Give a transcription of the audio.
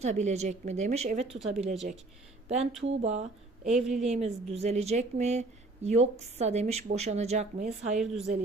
Tutabilecek mi demiş. Evet, tutabilecek. Ben Tuğba, evliliğimiz düzelecek mi? Yoksa demiş boşanacak mıyız? Hayır, düzelecek.